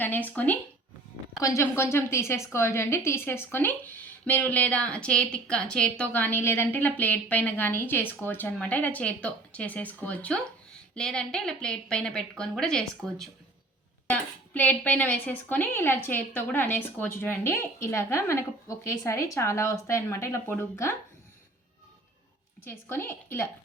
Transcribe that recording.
అనేసుకొని కొంచెం కొంచెం తీసేసుకోవాలి చూడండి. తీసేసుకొని మీరు లేదా చేత్తో కానీ లేదంటే ఇలా ప్లేట్ పైన కానీ చేసుకోవచ్చు అనమాట. ఇలా చేత్తో చేసేసుకోవచ్చు, లేదంటే ఇలా ప్లేట్ పైన పెట్టుకొని కూడా చేసుకోవచ్చు. ప్లేట్ పైన వేసేసుకొని ఇలా చేత్తో కూడా అనేసుకోవచ్చు చూడండి. ఇలాగా మనకు ఒకేసారి చాలా వస్తాయి అన్నమాట. ఇలా పొడుగ్గా చేసుకొని ఇలా.